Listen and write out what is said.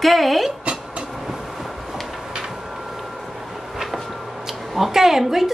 Okay. Okay, I'm going to